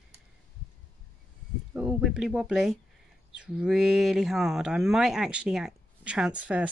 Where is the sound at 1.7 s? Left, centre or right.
Centre.